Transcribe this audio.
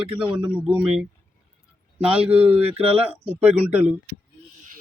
కింద ఉన్న భూమి 4 ఎకరాల 30 గుంటలు.